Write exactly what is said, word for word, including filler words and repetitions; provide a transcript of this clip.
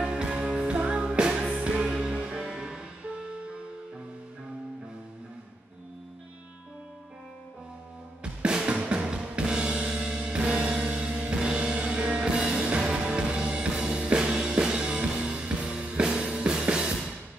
Falling asleep.